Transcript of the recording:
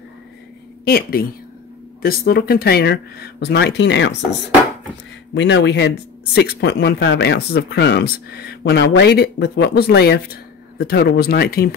Empty. This little container was 19 ounces. We know we had 6.15 ounces of crumbs. When I weighed it with what was left, the total was 19.